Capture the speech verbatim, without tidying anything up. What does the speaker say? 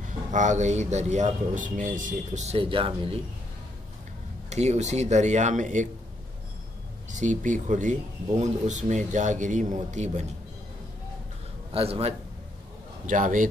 आ गई दरिया पे उसमें से उससे जा मिली। थी उसी दरिया में एक सीपी खुली, बूंद उसमें जा गिरी मोती बनी। अज़मत जावेद।